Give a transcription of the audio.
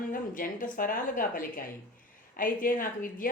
జంట స్వరాలుగా పలికాయి. అయితే నాకు విద్యా.